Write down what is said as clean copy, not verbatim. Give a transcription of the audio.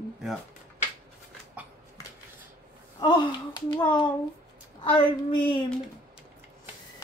Yeah. Oh, wow. I mean,